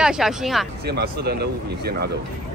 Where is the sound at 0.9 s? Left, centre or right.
Right.